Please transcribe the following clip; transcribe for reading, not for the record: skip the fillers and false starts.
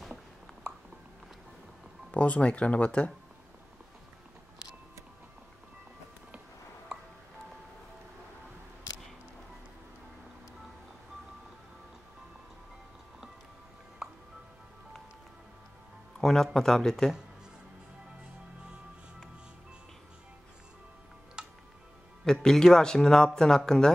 Bozma ekranı Batı. Oynatma tableti. Evet, bilgi ver şimdi ne yaptığın hakkında.